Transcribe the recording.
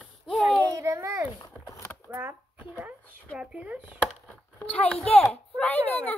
자, 얘 이름은 라피다시? 라피다시? 자, 이게 프라이데이나.